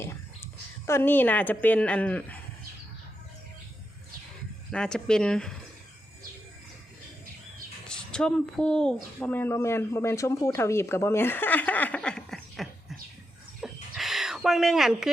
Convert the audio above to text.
ต้นนี้น่าจะเป็น ชมพู่บ่แมนบ่แมนบ่แมนชมพูทวีปกับบ่แมน วังหนึ่งหันคือ